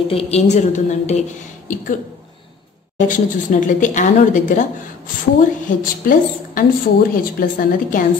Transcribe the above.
అయితే ఏం జరుగుతుందంటే ఇక్కడ రియాక్షన్ చూసినట్లయితే యానోడ్ దగ్గర 4H+ and 4H+ అన్నది క్యాన్సిల్.